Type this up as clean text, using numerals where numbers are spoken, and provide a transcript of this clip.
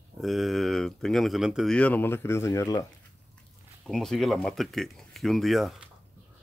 Tengan excelente día. Nomás les quería enseñar cómo sigue la mata que un día.